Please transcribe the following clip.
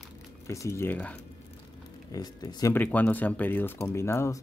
Que sí llega. Siempre y cuando sean pedidos combinados.